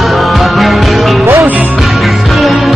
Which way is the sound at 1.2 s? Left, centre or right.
Right.